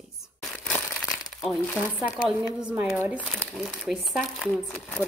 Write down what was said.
Ó, então a sacolinha dos maiores, ficou esse saquinho assim, ficou.